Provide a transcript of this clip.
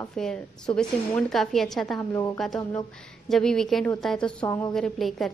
फिर सुबह से मूड काफ़ी अच्छा था हम लोगों का, तो हम लोग जब भी वीकेंड होता है तो सॉन्ग वगैरह प्ले करते।